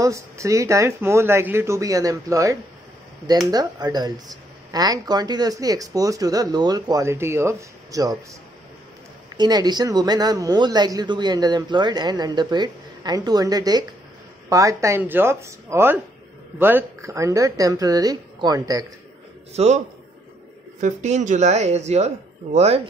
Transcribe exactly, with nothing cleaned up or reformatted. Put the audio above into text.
Three times more likely to be unemployed than the adults and continuously exposed to the lower quality of jobs. In addition, women are more likely to be underemployed and underpaid and to undertake part-time jobs or work under temporary contract. So fifteen July is your World